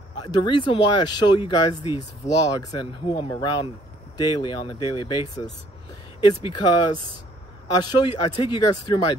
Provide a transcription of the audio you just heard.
The reason why I show you guys these vlogs and who I'm around daily on a daily basis is because I take you guys through my